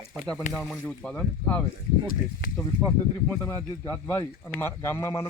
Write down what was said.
50-55 મણ જેવું ઉત્પાદન આવે. ઓકે, તો વિશ્વાસ 33માં તમે આ જે જાત વાવી અને ગામમાં માનો.